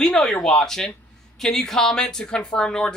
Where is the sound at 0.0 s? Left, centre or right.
Centre.